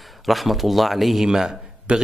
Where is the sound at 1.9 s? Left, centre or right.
Right.